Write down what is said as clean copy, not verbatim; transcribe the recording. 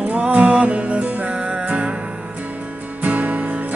Wanna look back.